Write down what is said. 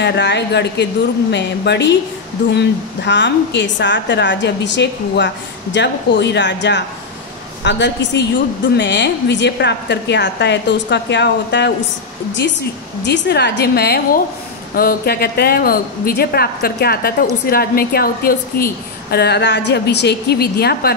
रायगढ़ के दुर्ग में बड़ी धूमधाम के साथ राज्याभिषेक हुआ। जब कोई राजा अगर किसी युद्ध में विजय प्राप्त करके आता है तो उसका क्या होता है, उस जिस राज्य में वो क्या कहते हैं विजय प्राप्त करके आता है तो उसी राज्य में क्या होती है, उसकी राज्य अभिषेक की विधियां। पर।